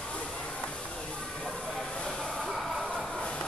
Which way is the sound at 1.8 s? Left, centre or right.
Centre.